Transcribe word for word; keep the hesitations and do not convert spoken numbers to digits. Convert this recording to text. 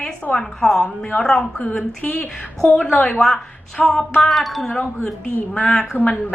ในส่วนของเนื้อรองพื้นที่พูดเลยว่าชอบมากคือเนื้อรองพื้นดีมากคือมัน